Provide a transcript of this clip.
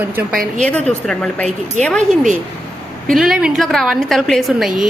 కొంచెం పైన ఏదో చూస్తున్నాడు మళ్ళీ పైకి. ఏమైంది? పిల్లలేమి ఇంట్లోకి రావు, అన్ని తలుపులు వేసి ఉన్నాయి.